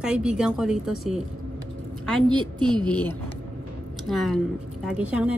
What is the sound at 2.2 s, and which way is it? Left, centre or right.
Speech, centre.